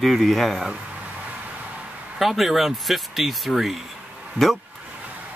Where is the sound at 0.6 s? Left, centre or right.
Right.